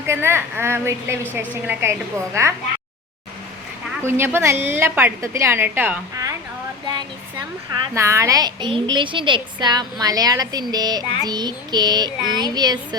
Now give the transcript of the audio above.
നമുക്കിന്ന് വീട്ടിലെ വിശേഷങ്ങളൊക്കെ ആയിട്ട് പോകാം. കുഞ്ഞപ്പ നല്ല പഠിത്തത്തിലാണ് കേട്ടോ. നാളെ ഇംഗ്ലീഷിന്റെ എക്സാം, മലയാളത്തിന്റെ GK, EVS.